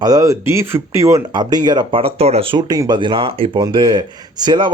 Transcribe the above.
அதாவது D51 அப்படிங்கிற படத்தோட ஷூட்டிங் பார்த்தீங்கன்னா இப்போ வந்து சில